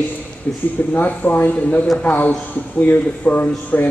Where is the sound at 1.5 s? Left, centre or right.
Left.